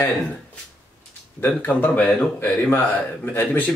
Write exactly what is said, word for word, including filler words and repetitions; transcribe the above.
N. إذا كنضرب هادو، يعني ما هادي ماشي.